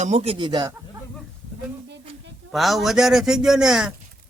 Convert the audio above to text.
મૂકી દીધા. ભાવ વધારે થઈ ગયો ને.